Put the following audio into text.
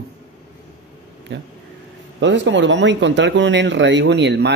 ¿Ya? Entonces, como nos vamos a encontrar con un enradijo ni el